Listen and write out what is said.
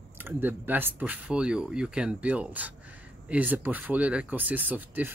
The best portfolio you can build is a portfolio that consists of